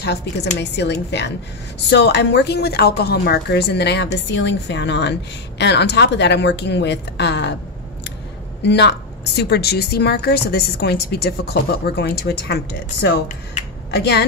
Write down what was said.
Tough because of my ceiling fan. So I'm working with alcohol markers, and then I have the ceiling fan on, and on top of that I'm working with not super juicy markers, so this is going to be difficult, but we're going to attempt it. So again,